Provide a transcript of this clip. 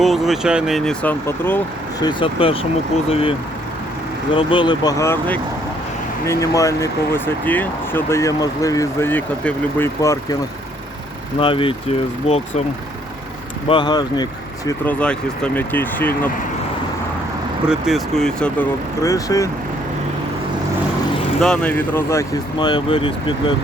Був звичайний Nissan Patrol в 61-му кузові. Зробили багажник мінімальний по висоті, що дає можливість заїхати в будь-який паркінг навіть з боксом. Багажник з вітрозахистом, який щільно притискується до криші. Даний вітрозахист має виріз під